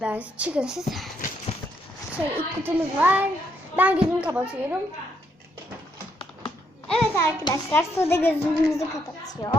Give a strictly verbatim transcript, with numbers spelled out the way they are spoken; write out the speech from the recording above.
Ben çıkın siz. Şöyle ilk kutumuz var. Ben gözümü kapatıyorum. Evet arkadaşlar, Sude gözümüzü kapatıyor.